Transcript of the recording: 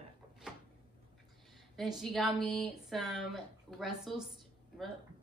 Then she got me some Russell.